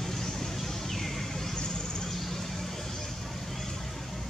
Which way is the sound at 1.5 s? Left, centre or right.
Left.